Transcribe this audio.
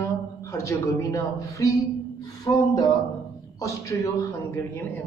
Herzegovina free from the Austro-Hungarian.